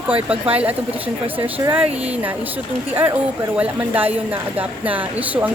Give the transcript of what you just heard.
Court pag-file atong petition for certiorari, na issue tong TRO pero wala man dayon na agap na issue ang.